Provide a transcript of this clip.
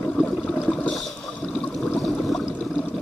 (no speech)